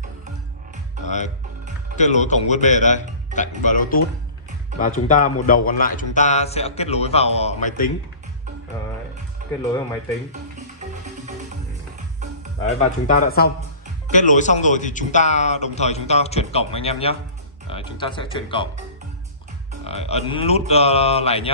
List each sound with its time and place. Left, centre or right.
1.0 s music: centre
2.0 s speech: centre
13.0 s speech: left
19.9 s speech: centre